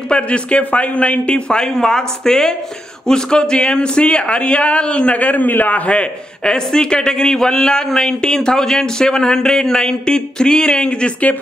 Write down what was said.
पर जिसके 595 मार्क्स थे उसको जेएमसी अरियाल नगर मिला है। SC category 1,19,793 rank जिसके